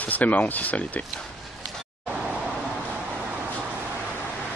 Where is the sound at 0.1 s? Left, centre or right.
Left.